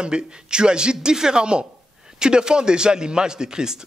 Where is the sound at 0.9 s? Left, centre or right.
Centre.